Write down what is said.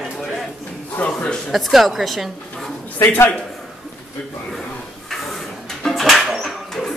Let's go, Christian. Let's go, Christian. Stay tight.